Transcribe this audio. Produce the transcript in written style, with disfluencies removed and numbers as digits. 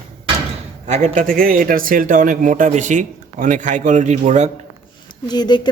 আগেরটা থেকে এটার সেলটা অনেক মোটা বেশি, অনেক হাই কোয়ালিটির প্রোডাক্ট। জি, দেখতে।